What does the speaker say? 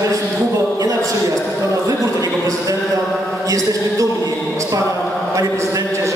Czekaliśmy długo nie na przyjazd, tylko na wybór takiego prezydenta i jesteśmy dumni z Pana, Panie Prezydencie, że